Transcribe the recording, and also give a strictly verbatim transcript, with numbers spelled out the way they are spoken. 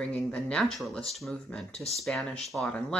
Bringing the naturalist movement to Spanish thought and